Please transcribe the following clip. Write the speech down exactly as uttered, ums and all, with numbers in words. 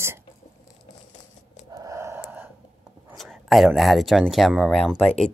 I don't know how to turn the camera around, but it